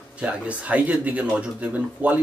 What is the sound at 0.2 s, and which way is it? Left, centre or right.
Speech, centre.